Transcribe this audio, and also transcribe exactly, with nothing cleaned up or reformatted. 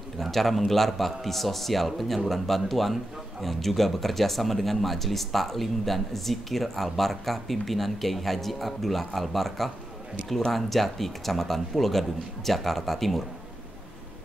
Dengan cara menggelar bakti sosial penyaluran bantuan yang juga bekerja sama dengan Majelis Taklim dan Zikir Al-Barkah pimpinan Kiai Haji Abdullah Al-Barkah di Kelurahan Jati, Kecamatan Pulo Gadung, Jakarta Timur.